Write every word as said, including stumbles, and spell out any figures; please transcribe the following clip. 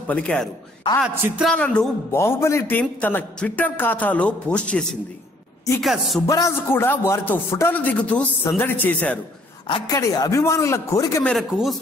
పలికారు. ఆ చిత్రాలను బాహుబలి టీం తన ట్విట్టర్ ఖాతాలో పోస్ట్ చేసింది. ఇక సుబ్బరాజు కూడా వారితో ఫోటోలు దిగుతూ సందడి చేశారు. అక్కడి అభిమానుల కోరిక మేరకు.